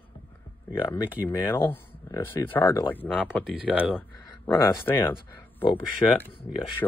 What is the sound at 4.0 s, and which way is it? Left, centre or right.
Speech, centre.